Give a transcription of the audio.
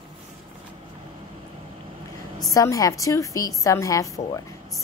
Some have 2 feet, some have 4.